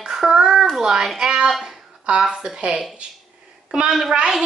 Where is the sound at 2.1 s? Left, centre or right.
Centre.